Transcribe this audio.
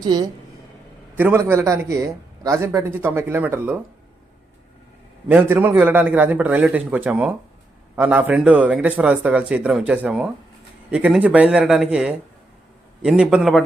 తిరుమలకు వెళ్ళడానికి రాజంపేట నుంచి 90 కిలోమీటర్లు. మేము తిరుమలకు వెళ్ళడానికి రాజంపేట రైల్వే స్టేషన్కి వచ్చాము. నా ఫ్రెండ్ వెంకటేశ్వరరాజుతో కలిసి ఇద్దరం వచ్చేసాము. ఇక్కడి నుంచి బయలుదేరడానికి ఎన్ని ఇబ్బందులు పడ్డా.